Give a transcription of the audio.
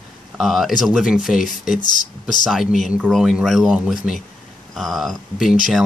It's a living faith. It's beside me and growing right along with me, being challenged.